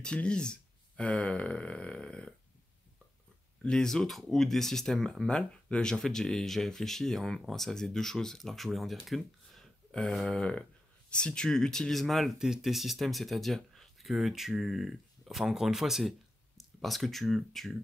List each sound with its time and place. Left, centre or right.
0.0 s speech: centre
3.6 s speech: centre